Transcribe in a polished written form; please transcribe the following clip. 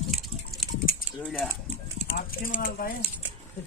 Öyle. Abi kim kaldı dayı?